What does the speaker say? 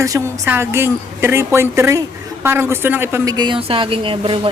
Yung saging, 3.3. Parang gusto nang ipamigay yung saging, everyone.